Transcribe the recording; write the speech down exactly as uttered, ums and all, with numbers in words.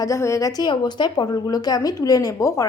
ভাজা হয়ে গেছে, এই অবস্থায় পটলগুলোকে আমি তুলে নেব।